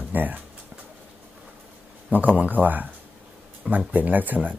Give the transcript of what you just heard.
เนี่ย มันก็เหมือนกับว่า มันเป็นลักษณะ